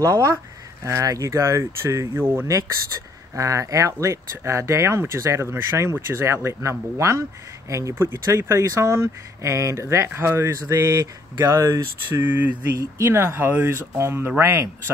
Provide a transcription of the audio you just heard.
Lower, you go to your next outlet down, which is out of the machine, which is outlet number 1, and you put your T-piece on, and that hose there goes to the inner hose on the ram. So